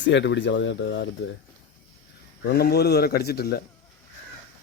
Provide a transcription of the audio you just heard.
ഈസിയായിട്ട് പിടിച്ച് കളഞ്ഞിട്ട് കാലത്ത് ഒരെണ്ണം പോലും ഇതുവരെ കടിച്ചിട്ടില്ല.